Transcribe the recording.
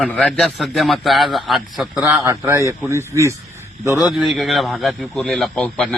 पण राज्यात सध्या मात्र आज 8, 17, 18, 19, 20 दररोज वेगवेगळ्या भागात विखुरलेला पाऊस पडणार.